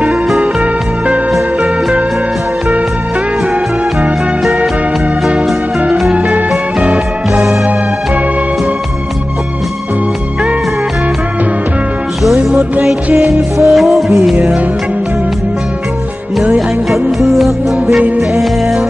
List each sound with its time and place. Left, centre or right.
6.1 s music: right
13.7 s music: centre
16.5 s music: centre